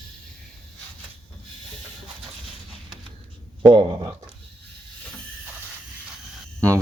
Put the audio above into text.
Połowa obrotu. No.